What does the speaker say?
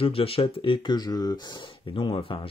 Jeux que j'achète et que je et non, enfin.